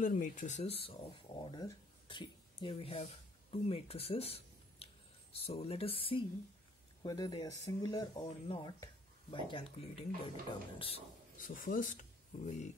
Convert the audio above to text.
Matrices of order 3. Here we have two matrices. So let us see whether they are singular or not by calculating their determinants. So first we will